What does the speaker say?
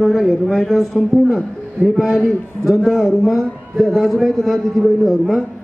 हेर्नुभएका सम्पूर्ण नेपाली जनताहरूमा, दाजुभाइ तथा दिदीबहिनीहरूमा।